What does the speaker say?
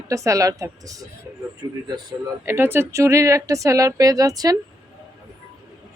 একটা স্যালার থাকতেছে। চুড়িদার সেলার। এটা হচ্ছে চুড়ির একটা সেলার পেয়ে যাচ্ছেন।